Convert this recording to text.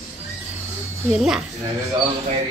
Yun na. Pinagagawa mo kay.